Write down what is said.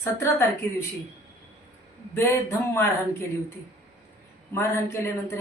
17 तारखे दिवशी बेदम मारहाण केली होती. मारहाण केल्यानंतर.